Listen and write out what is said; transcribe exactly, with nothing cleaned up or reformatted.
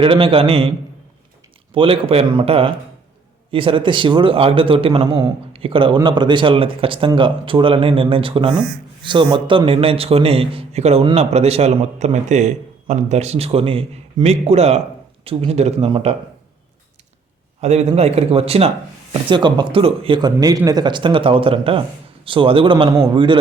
తిరగడమే కానీ పోలేకపోయాను అనమాట. ఈసారి అయితే శివుడు ఆజ్ఞతోటి మనము ఇక్కడ ఉన్న ప్రదేశాలను అయితే ఖచ్చితంగా చూడాలని నిర్ణయించుకున్నాను. సో మొత్తం నిర్ణయించుకొని ఇక్కడ ఉన్న ప్రదేశాలు మొత్తం అయితే మనం దర్శించుకొని మీకు కూడా చూపించడం జరుగుతుందన్నమాట. అదేవిధంగా ఇక్కడికి వచ్చిన ప్రతి ఒక్క భక్తుడు ఈ యొక్క నీటిని అయితే ఖచ్చితంగా తాగుతారంట. సో అది కూడా మనము వీడియోలో.